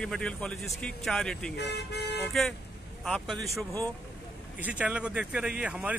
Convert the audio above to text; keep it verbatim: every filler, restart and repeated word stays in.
Medical colleges की क्या rating है। ओके, आपका दिन शुभ हो। इसी चैनल को देखते रहिए हमारी।